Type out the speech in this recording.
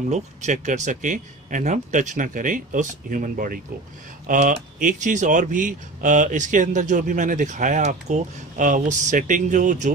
लोग चेक कर सकें एंड हम टच ना करें उस ह्यूमन बॉडी को। एक चीज़ और भी इसके अंदर जो अभी मैंने दिखाया आपको, वो सेटिंग जो।